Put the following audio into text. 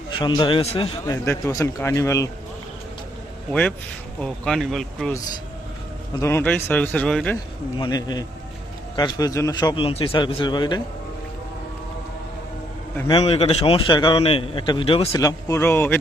সন্ধ্যা হয়ে গেছে, দেখতে পাচ্ছেন কার্নিভাল ওয়েব ও কার্নিভাল ক্রুজ দোনোটাই সার্ভিসের বাইরে, মানে কারফিউর জন্য সব লঞ্চই সার্ভিসের বাইরে। মেমোরি কার্ডের সমস্যার কারণে একটা ভিডিও করছিলাম, পুরো।